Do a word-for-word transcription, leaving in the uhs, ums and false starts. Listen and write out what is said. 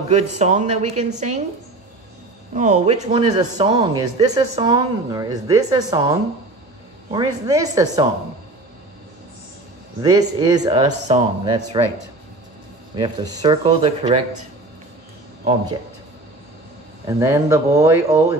Good song that we can sing? Oh, which one is a song? Is this a song, or is this a song, or is this a song? This is a song, that's right. We have to circle the correct object. And then the boy, oh,